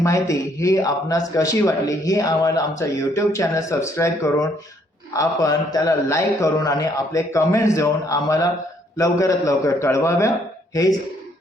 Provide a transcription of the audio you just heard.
माहिती ही आपणास कशी वाटली ही आम्हाला आमचा YouTube channel subscribe करून, आपण त्याला लाईक करून आणि आपले कमेंट्स देऊन आम्हाला लवकरात लवकर कळवाव्या. हेच.